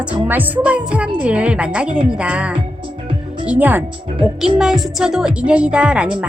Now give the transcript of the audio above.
정말 수많은 사람들을 만나게 됩니다. 인연, 옷깃만 스쳐도 인연이다 라는